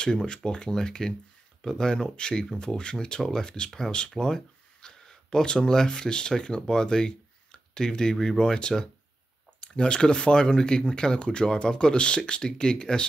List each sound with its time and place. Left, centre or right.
0.0 s speech: centre
3.2 s speech: centre
3.4 s speech: left